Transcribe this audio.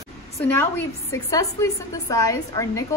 So now we've successfully synthesized our nickel